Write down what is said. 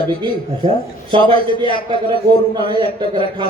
কি? আচ্ছা। সবাই যদি একটা করে গরু না হয় একটা করে খাসি।